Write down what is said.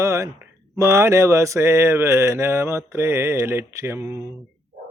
മാനവ സേവനമത്രേ ലക്ഷ്യം.